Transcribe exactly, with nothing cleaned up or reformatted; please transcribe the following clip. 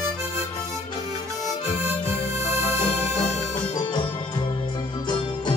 (no speech)